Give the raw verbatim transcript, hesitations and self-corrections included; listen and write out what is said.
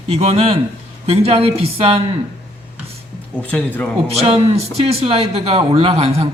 이거는 굉장히 비싼 옵션이 들어간 건가요? 옵션 steel slide가 올라간.